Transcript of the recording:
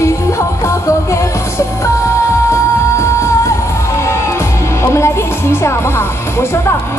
幸福较过的失败。我们来练习一下好不好？我说到。